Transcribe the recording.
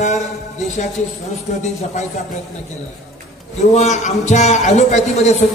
देशाची संस्कृती जपायचा प्रयत्न केला किंवा आमच्या ॲलोपॅथीमध्ये सुद्धा.